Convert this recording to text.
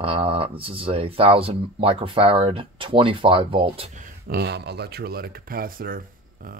This is a 1,000 microfarad, 25 volt electrolytic capacitor.